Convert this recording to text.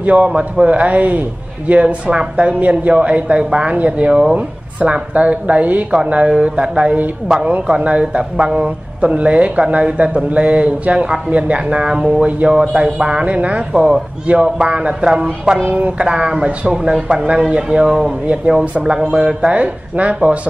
យកមកធ្វើអី? យើងស្លាប់ទៅមានយកអីទៅបានញាតិញោម? ស្លាប់ទៅដីក៏នៅតែដី បឹងក៏នៅតែបឹង ទន្លេក៏នៅតែទន្លេ អញ្ចឹងអត់មានអ្នកណាមួយយកទៅបានទេណា ព្រោះយកបានតែត្រឹមប៉ិនក្តារមួយឈូសនឹងប៉ុណ្ណឹងញាតិញោម។ ញាតិញោមសម្លឹងមើលទៅណា ព្រោះ។